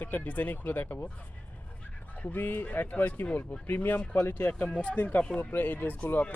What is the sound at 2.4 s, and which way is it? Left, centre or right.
Speech, left.